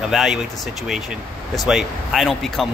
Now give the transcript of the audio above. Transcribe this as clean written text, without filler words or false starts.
Evaluate the situation. This way, I don't become